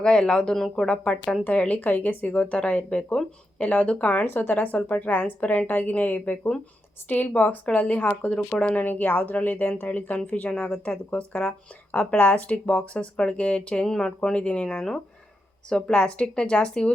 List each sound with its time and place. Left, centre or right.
0.0 s speech: centre
1.5 s speech: left
13.8 s speech: centre
14.2 s speech: left
14.8 s speech: centre
15.9 s speech: left